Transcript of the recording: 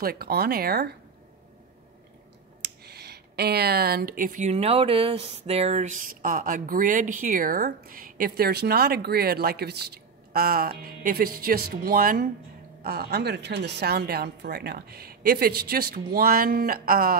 Click OnAir. And if you notice, there's a grid here. If there's not a grid, like if it's just one, I'm going to turn the sound down for right now. If it's just one